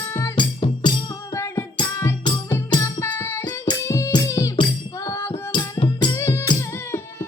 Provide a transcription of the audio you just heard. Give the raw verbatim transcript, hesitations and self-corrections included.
பூவெடுத்தால் பூவின் கம்பழுகி போகுமென்று.